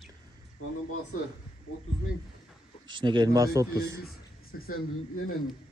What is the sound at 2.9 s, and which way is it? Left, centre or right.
A man's voice, centre.